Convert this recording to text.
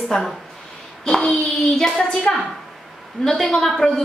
Esta no. Y ya está, chicas. No tengo más productos.